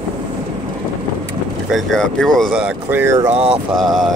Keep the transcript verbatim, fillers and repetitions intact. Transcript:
I think uh, people has uh, cleared off uh,